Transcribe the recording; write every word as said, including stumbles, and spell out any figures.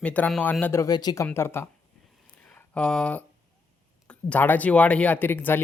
मित्रांनो, अन्नद्रव्याची कमतरता, झाडाची वाढ ही अतिरिक्त झाली.